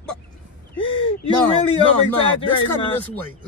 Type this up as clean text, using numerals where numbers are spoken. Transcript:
You really over exaggerating. This coming this way.